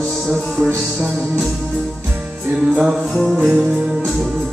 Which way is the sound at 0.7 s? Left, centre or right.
Right.